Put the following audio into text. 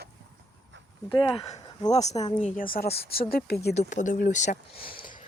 Де, власне, ні, я зараз сюди підійду, подивлюся.